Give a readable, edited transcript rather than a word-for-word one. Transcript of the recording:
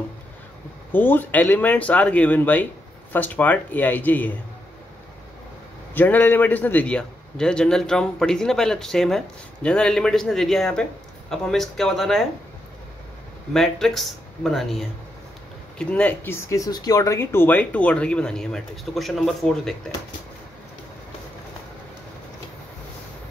Whose elements are given by first part Aij। ये है general element इसने दे दिया, जैसे जनरल टर्म पढ़ी थी ना पहले, तो सेम है, जनरल एलिमेंट इसने दे दिया यहाँ पे। अब हमें इसका क्या बताना है, मैट्रिक्स बनानी है, कितने किस किस उसकी ऑर्डर की, 2 by 2 order की बनानी है मैट्रिक्स। तो क्वेश्चन नंबर 4 से देखते हैं।